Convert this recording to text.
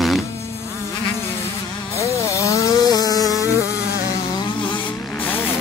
(no speech)